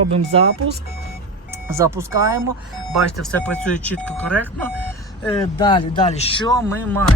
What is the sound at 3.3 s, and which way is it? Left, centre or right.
Speech, centre.